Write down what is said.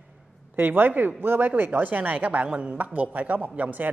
Thì với cái việc đổi xe này, các bạn mình bắt buộc phải có một dòng xe.